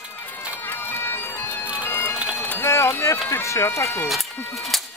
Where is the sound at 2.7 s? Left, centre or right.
Left.